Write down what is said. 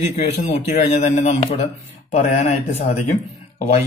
Equation നോക്കി കഴിഞ്ഞാൽ തന്നെ നമുക്കിവിടെ പറയാനായിട്ട് സാധിക്കും. Y.